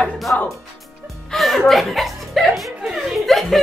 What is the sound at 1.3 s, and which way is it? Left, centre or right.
Chuckle, centre.